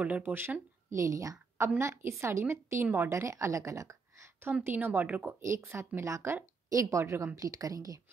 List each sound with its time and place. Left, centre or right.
0.0 s speech: right
0.9 s a woman's voice: right
2.0 s a woman's voice: right
4.6 s speech: right
5.4 s a woman's voice: right